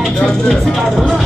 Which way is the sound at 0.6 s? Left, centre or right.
Centre.